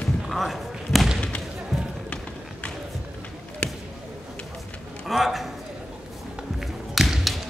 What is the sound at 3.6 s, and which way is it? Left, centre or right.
Basketball bounce, left.